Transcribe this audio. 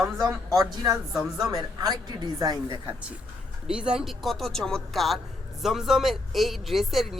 জমজম original জমজমের আরেকটি design দেখাচ্ছি। ডিজাইনটি কত চমৎকার। জমজমের এই ড্রেসের।